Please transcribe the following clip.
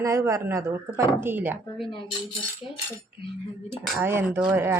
അത് പറഞ്ഞു, അത് ഓൾക്ക് പറ്റിയില്ല. അത് എന്തോ.